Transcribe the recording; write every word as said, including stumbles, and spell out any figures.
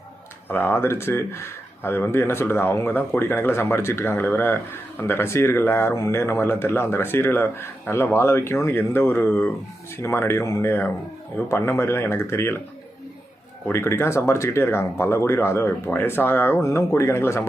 அதை ஆதரித்து அது வந்து என்ன சொல்கிறது, அவங்க தான் கோடிக்கணக்கில் சம்பாரிச்சிட்டு இருக்காங்களே தவிர அந்த ரசிகர்கள் யாரும் முன்னேறின மாதிரிலாம் தெரில. அந்த ரசிகர்களை நல்லா வாழ வைக்கணும்னு எந்த ஒரு சினிமா நடிகரும் முன்னே எதுவும் பண்ண மாதிரிலாம் எனக்கு தெரியலை. கோடி கோடிக்காக சம்பாரிச்சுக்கிட்டே இருக்காங்க, பல கோடி ரூபா. அதை வயசாக ஆக இன்னும் கோடிக்கணக்கில் சம்பா.